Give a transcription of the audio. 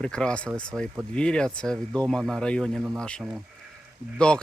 Прикрасили своє подвір'я. Це відомо на районі на нашому.